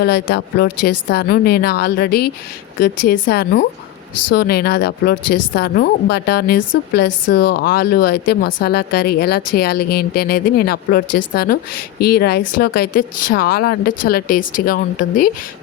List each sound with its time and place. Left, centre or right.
0.0 s speech: left
4.1 s speech: left
4.4 s speech: left